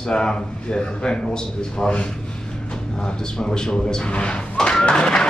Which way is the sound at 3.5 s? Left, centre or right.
Centre.